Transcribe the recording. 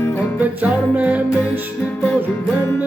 O te czarne myśli porzuć błędny.